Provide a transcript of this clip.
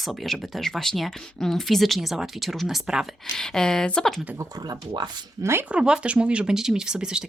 Sobie, żeby też właśnie fizycznie załatwić różne sprawy. Zobaczmy tego króla buław. No i król buław też mówi, że będziecie mieć w sobie coś takiego,